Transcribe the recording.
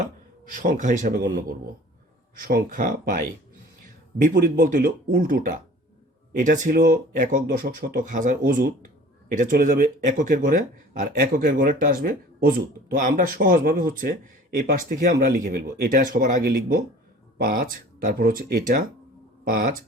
সংখ্যা হিসাবে গণ্য করব, সংখ্যা পাই। বিপরীত বলতে হলো উল্টোটা। এটা ছিল একক, দশক, শতক, হাজার, অযুত, এটা চলে যাবে এককের ঘরে, আর এককের ঘরেরটা আসবে অযুত। তো আমরা সহজভাবে হচ্ছে এই পাশ থেকে আমরা লিখে ফেলবো। এটা সবার আগে লিখবো 5, তারপর হচ্ছে এটা 5।